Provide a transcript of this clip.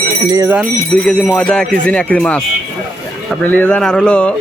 নিয়ে যান 2 কেজি ময়দা, 1 কেজি চিনি, 1 কেজি মাছ আপনি নিয়ে যান। আর হলো।